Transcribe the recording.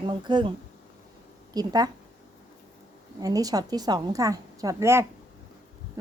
โมงครึ่ง กินปะ อันนี้ช็อตที่สองค่ะช็อตแรก